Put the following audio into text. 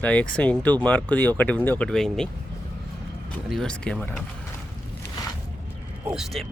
X into మార్కుది ఒకటి ఉంది, ఒకటి పోయింది. Reverse camera step.